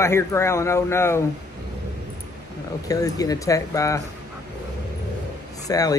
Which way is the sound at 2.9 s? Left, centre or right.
Centre.